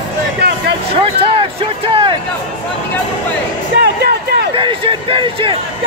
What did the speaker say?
Go, go, short time, short time. Go, run the other way. Go, go, go. Finish it, finish it.